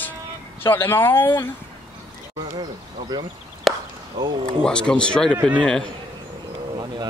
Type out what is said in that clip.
Shot them on. I'll be honest. Oh, that's gone straight up in the air.